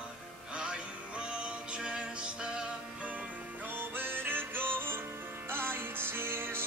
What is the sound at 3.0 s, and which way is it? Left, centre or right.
Music, right.